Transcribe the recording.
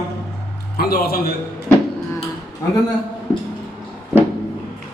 ആ ദോശ ഉണ്ട്. നമുക്കെന്താ?